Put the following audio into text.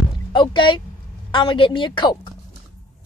Okay, I'm gonna get me a Coke.